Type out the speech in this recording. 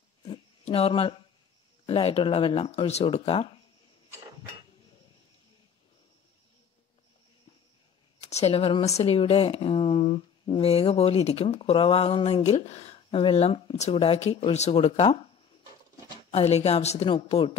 നോർമലായിട്ടുള്ള വെള്ളം ഒഴിച്ചു കൊടുക്കുക. ചില വെർമസലിയുടെ വേഗ് പോലെ ഇരിക്കും. കുറവാകുന്നെങ്കിൽ വെള്ളം ചൂടാക്കി ഒഴിച്ചു കൊടുക്കാം. അതിലേക്ക് ആവശ്യത്തിന് ഉപ്പ് ഇട്ട്.